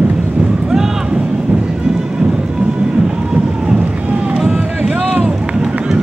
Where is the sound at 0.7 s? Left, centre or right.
Centre.